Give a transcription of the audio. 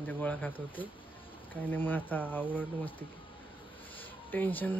गोळा खात होते. काही नाही, मग आता आवडलं मस्त टेन्शन.